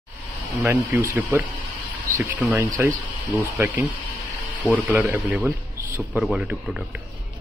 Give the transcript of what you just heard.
Men PU slipper 6 to 9 size, loose packing, 4 color available, super quality product.